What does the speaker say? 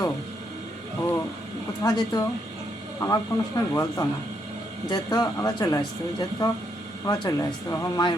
ও কোথাও যেত, আমার কোনো সময় বলতো না, যেত আবার চলে আসতো, যেত আবার চলে আসতো। ও মায়ের।